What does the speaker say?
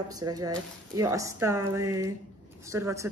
Absyda, že? Jo, a stály 120.